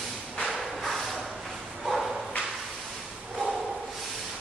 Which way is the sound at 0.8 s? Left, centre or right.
Centre.